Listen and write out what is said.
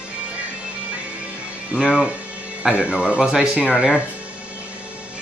No, I don't know what it was I seen earlier.